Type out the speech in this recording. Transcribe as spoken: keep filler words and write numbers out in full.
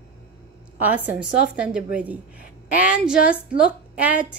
Awesome, soft and pretty. And just look at.